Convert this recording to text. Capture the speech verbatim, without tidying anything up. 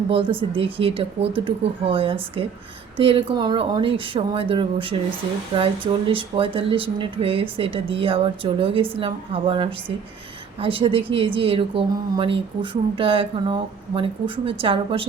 বলতেছে দেখি এটা কতটুকু হয় আজকে। তো এরকম আমরা অনেক সময় ধরে বসে রয়েছি, প্রায় চল্লিশ পঁয়তাল্লিশ মিনিট হয়ে গেছে। এটা দিয়ে আবার চলেও গেছিলাম, আবার আসছি। আইসা দেখি এই যে এরকম মানে কুসুমটা এখনও মানে কুসুমের চারপাশে।